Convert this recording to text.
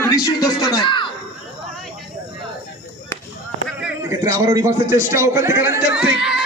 রিশু দস্তানায়। এক্ষেত্রে আবারও রিভার্সের চেষ্টা, ওখান থেকে রঞ্জন সিং।